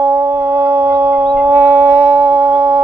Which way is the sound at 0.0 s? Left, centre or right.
Right.